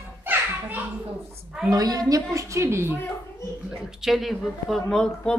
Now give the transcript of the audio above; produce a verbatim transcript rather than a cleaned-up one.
No i nie puścili ich. Chcieli po, po